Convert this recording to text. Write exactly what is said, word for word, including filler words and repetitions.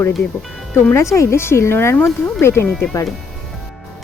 করে দেব। তোমরা চাইলে শিলনোড়ার মধ্যেও বেটে নিতে পারো।